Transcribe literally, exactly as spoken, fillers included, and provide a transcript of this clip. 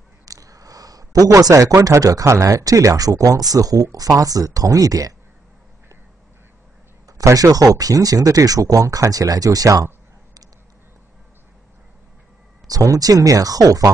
不过，在观察者看来，这两束光似乎发自同一点。反射后平行的这束光看起来就像从镜面后方。